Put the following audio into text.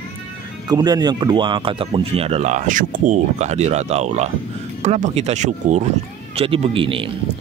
Kemudian yang kedua, kata kuncinya adalah syukur kehadirat Allah. Kenapa kita syukur? Jadi begini.